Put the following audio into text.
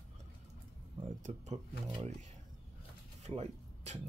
I have to put my flight tonight.